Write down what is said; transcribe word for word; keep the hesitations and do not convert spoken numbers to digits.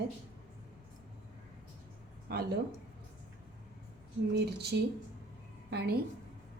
आलं, मिरची आणि.